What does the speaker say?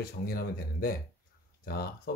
정리하면 되는데, 자,